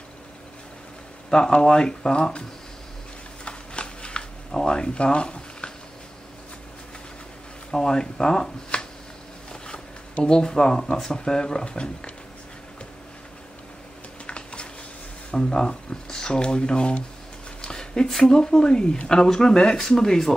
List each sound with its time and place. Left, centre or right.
1.3 s speech: left
3.4 s shuffling cards: left
7.7 s speech: centre
10.2 s speech: centre
14.2 s a sound: left
15.3 s speech: left
17.6 s a sound: centre
18.2 s speech: centre